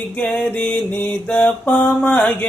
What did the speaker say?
గరి ని ద ప మ.